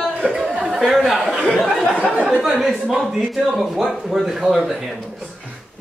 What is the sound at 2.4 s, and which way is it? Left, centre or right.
Speech, centre.